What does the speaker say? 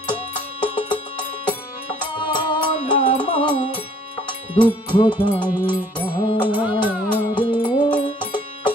আমার দুঃখ দারে দারে।